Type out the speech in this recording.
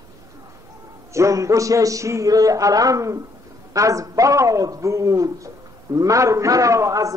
جنبش شیر علم از باد بود، مر مرا از.